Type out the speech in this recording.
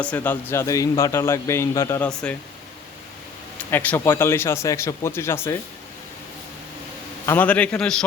আছে, যাদের ইনভার্টার লাগবে ইনভার্টার আছে, 145 আছে, 125 আছে। আমাদের এখানে।